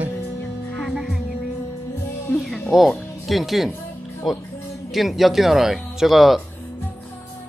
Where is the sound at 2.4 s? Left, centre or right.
Centre.